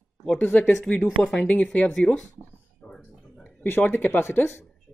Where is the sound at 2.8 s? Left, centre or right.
Centre.